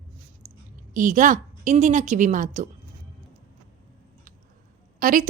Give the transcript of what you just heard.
ಈಗ ಇಂದಿನ ಕಿವಿಮಾತು. ಅರಿತು.